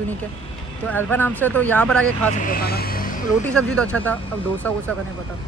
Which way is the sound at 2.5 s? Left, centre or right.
Left.